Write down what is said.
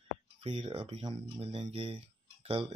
फिर अभी हम मिलेंगे कल।